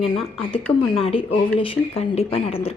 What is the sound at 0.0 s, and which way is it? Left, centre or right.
A woman's voice, left.